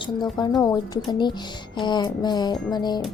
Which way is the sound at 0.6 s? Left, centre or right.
Centre.